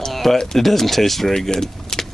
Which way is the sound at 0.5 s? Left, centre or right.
Centre.